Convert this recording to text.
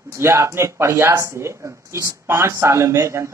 या अपने प्रयास से इस 5 साल में जनता।